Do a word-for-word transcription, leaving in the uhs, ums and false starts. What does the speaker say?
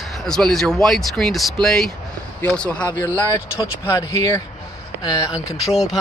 As well as your widescreen display. You also have your large touchpad here uh, and control panel.